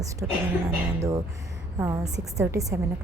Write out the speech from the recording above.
ಅಷ್ಟೊತ್ತಿಗೆ ನಾನು ಒಂದು 6:30, 7.